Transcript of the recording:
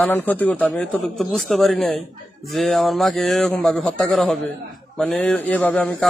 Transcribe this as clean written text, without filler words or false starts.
নানান ক্ষতি করতো। আমি এতটুকু তো বুঝতে পারি নাই যে আমার মাকে এরকম ভাবে হত্যা করা হবে, মানে এভাবে আমি।